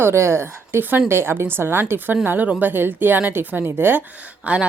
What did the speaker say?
ஒரு டிஃபன் டே அப்படின்னு சொல்லலாம். டிஃபன்னாலும் ரொம்ப ஹெல்த்தியான டிஃபன் இது. அதனால்.